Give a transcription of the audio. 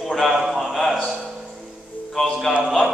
Poured out upon us because God loved.